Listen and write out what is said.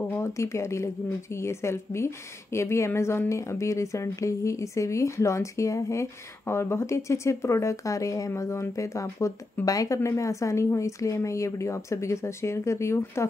बहुत ही प्यारी लगी मुझे ये सेल्फ भी। ये भी अमेज़ोन ने अभी रिसेंटली ही इसे भी लॉन्च किया है और बहुत ही अच्छे अच्छे प्रोडक्ट आ रहे हैं अमेज़ोन पे, तो आपको बाय करने में आसानी हो इसलिए मैं ये वीडियो आप सभी के साथ शेयर कर रही हूँ। तो।